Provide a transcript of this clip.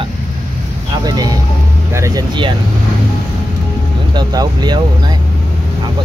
Apa ini? Gak ada janjian. Tahu-tahu beliau naik angkot.